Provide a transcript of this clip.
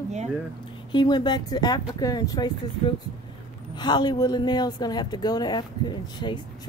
Yeah. He went back to Africa and traced his roots. Hollywood Linnell's going to have to go to Africa and trace